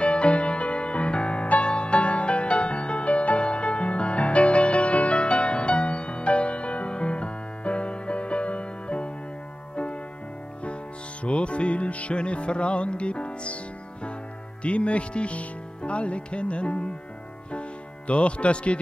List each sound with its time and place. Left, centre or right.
0.0 s music: left
11.2 s music: left
14.6 s speech: left